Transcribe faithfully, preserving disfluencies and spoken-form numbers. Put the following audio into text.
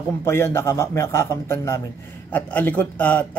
Tagumpayan na makakamtan namin. At alikot at.